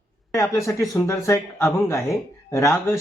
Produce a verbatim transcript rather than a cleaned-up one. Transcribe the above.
आपल्यासाठी सुंदरसा एक अभंग आहे, राग.